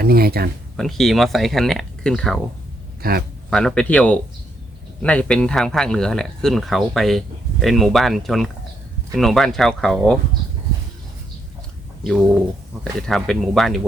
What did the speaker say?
ยังไงอาจารย์ ฝันขี่มอไซค์คันเนี้ยขึ้นเขา ครับ ฝันว่าไปเที่ยว น่าจะเป็นทางภาคเหนือแหละ ขึ้นเขาไปเป็นหมู่บ้านชาวเขา อยู่ก็จะทำเป็นหมู่บ้านอยู่